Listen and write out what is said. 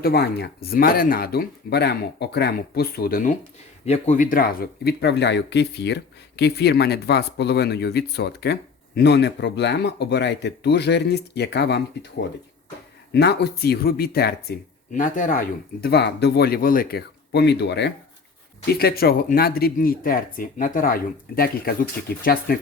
Готування з маринаду беремо окрему посудину, в яку відразу відправляю кефір. Кефір в мене 2,5%. Но не проблема, обирайте ту жирність, яка вам підходить. На ось цій грубій терці натираю два доволі великих помідори. Після чого на дрібній терці натираю декілька зубчиків часнику.